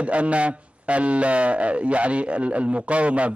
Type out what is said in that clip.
أن يعني المقاومة.